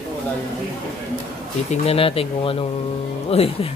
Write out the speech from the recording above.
Titingnan natin kung anong... Uy.